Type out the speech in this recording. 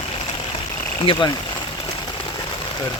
இங்கே பாருங்க.